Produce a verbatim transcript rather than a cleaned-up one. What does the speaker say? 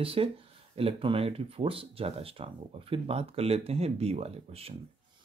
से electromagnetic force ज़्यादा strong होगा। फिर बात कर लेते हैं बी वाले क्वेश्चन में।